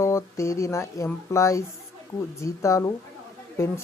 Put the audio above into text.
తేదీన ఎంప్లాయీస్కు జీతాలు, పెన్షన్.